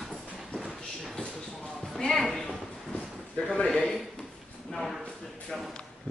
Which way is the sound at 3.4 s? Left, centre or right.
Left.